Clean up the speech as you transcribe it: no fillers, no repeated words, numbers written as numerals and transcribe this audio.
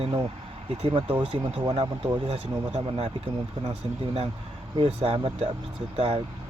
Iddhimanto jutimanto vaṇṇavanto yasassino, modamānā abhikkāmuṃ bhikkhūnaṃ samitiṃ vanaṃ. Vessāmittā